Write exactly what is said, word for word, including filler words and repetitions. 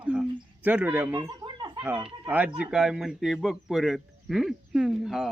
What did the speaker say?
हा, चलू द्या मग. हा, आजी काय म्हणते बघ परत. हम्म? हम्म. हा.